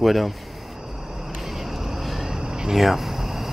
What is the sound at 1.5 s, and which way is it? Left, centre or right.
Vehicle, centre.